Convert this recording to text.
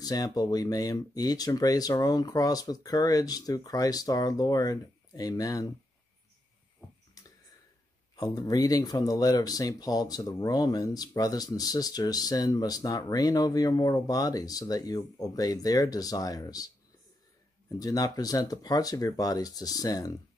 Example, we may each embrace our own cross with courage through Christ our Lord. Amen. A reading from the letter of St. Paul to the Romans. Brothers and sisters, sin must not reign over your mortal bodies so that you obey their desires. And do not present the parts of your bodies to sin.